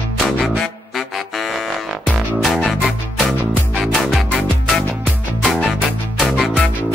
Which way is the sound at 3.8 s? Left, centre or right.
Centre.